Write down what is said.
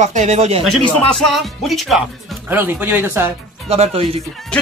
V té ve vodě. Takže místo másla, vodička. Hrozný, podívejte se. Zaber to, Jiříku.